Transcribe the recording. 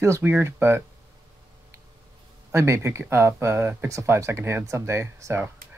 Feels weird, but I may pick up a Pixel 5 secondhand someday, so.